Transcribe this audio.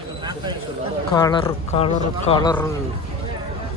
Colour colour colour.